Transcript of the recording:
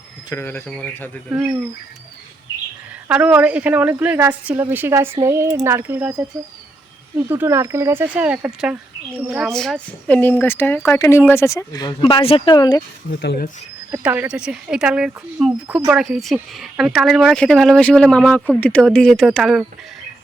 ছোটবেলায় সময় ঝাড় দিত। আরও এখানে অনেকগুলোই গাছ ছিল, বেশি গাছ নেই। এই নারকেল গাছ আছে, দুটো নারকেল গাছ আছে আর একটা নিম গাছ। এই নিম গাছটা, কয়েকটা নিম গাছ আছে। বাঁশঝাড়টা আমাদের। তাল গাছ। আর তাল গাছ আছে। এই তাল গাছ খুব খুব বড়া খেয়েছি আমি। তালের বড়া খেতে ভালোবাসি বলে মামা খুব দিত, দিয়ে যেত তাল।